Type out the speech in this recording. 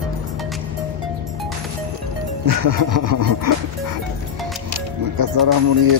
Nakasara mo niya.